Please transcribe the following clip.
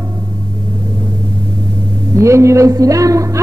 Yenye Waislamu.